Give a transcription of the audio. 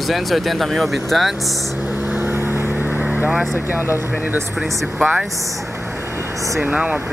280 mil habitantes. Então essa aqui é uma das avenidas principais, se não a